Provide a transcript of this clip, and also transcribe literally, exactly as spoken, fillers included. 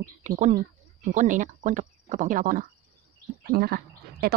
ถึงก้นถึงก้นไอ้เนี่ยก้นกับกระป๋องที่เราเพาะเนาะ แบบนี้นะคะแต่